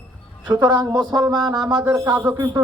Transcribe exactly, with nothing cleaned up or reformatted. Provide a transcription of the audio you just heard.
সুতরাং মুসলমান আমাদের কাজও কিন্তু।